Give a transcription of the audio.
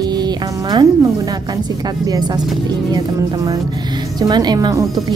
aman menggunakan sikat biasa seperti ini ya teman-teman. Cuman emang untuk